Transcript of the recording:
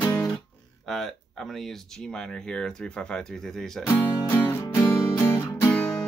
I'm going to use G minor here, 3 5 5 3 3 3. So.